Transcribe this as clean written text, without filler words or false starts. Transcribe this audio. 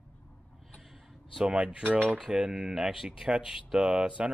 So my drill can actually catch the center.